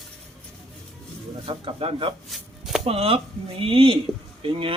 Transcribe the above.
ดูนะครับกลับด้านครับ ปั๊บนี่เป็นไง